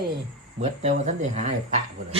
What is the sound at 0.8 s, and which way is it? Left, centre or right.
Speech, right.